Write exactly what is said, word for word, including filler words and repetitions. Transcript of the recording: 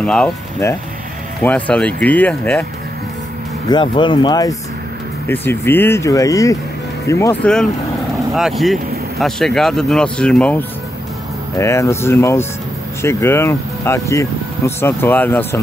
Né? Com essa alegria, né? Gravando mais esse vídeo aí e mostrando aqui a chegada dos nossos irmãos, é, nossos irmãos chegando aqui no Santuário Nacional.